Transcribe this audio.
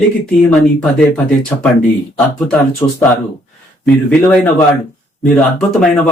వెలికి తీయమని పదే పదే చెప్పండి. అద్భుతాలు చూస్తారు. మీరు విలువైన వాళ్ళు, మీరు అద్భుతమైన.